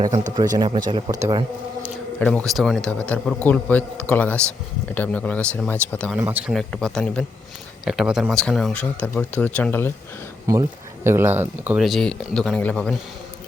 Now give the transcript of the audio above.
একান্ত প্রয়োজনে আপনি চাইলে পড়তে পারেন, এটা মুখস্থ করে নিতে হবে। তারপর কুলপৈত কলা গাছ, এটা আপনার কলা গাছের মাঝ পাতা, মানে মাঝখানে একটু পাতা নেবেন, একটা পাতার মাঝখানের অংশ। তারপর তুরচণ্ডালের মূল, এগুলা কবিরাজি দোকানে গেলে পাবেন।